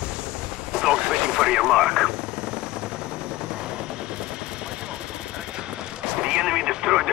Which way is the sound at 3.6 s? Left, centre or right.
Right.